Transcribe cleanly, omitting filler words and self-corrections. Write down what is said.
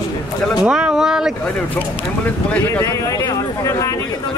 उहाँले। एम्बुलेन्स बोलाइसकेको छ।